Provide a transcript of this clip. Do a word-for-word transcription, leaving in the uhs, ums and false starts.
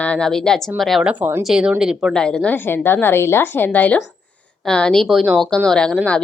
നവീന്റെ അച്ഛൻ പറയും, അവിടെ ഫോൺ ചെയ്തുകൊണ്ടിരിപ്പുണ്ടായിരുന്നു, എന്താണെന്നറിയില്ല, എന്തായാലും നീ പോയി നോക്കെന്ന് പറയാം. അങ്ങനെ നവീൻ.